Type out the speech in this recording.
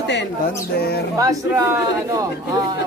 Thunder. Basra, ano,